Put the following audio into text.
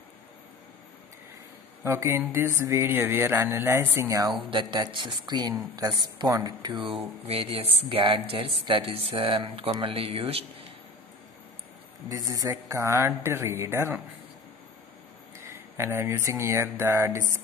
Okay, in this video we are analyzing how the touch screen respond to various gadgets that is commonly used. This is a card reader, and I am using here the